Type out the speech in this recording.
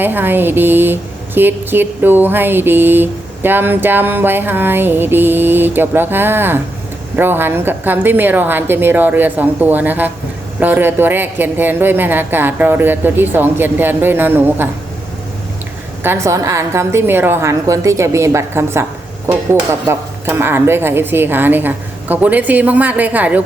ให้ดี คิดคิดดูให้ดีจำจำไว้ให้ดี จบแล้วค่ะ รอหันคำที่มีรอหันจะมีรอเรือสองตัวนะคะ รอเรือตัวแรกเขียนแทนด้วยแม่นอากาศ รอเรือตัวที่สองเขียนแทนด้วยนอหนูค่ะ การสอนอ่านคำที่มีรอหันควรที่จะมีบัตรคำศัพท์ควบคู่กับบัตรคำอ่านด้วยค่ะ FC ค่ะนี่ค่ะ ขอบคุณ FC มากๆเลยค่ะเดี๋ยว